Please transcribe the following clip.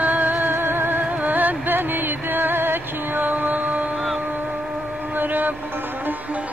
Beni de yarım.